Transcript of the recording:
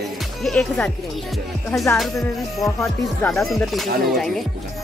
ये 1000 की रेंज है। तो 1000 रुपये में भी बहुत ही ज़्यादा सुंदर पीसेस मिल जाएंगे।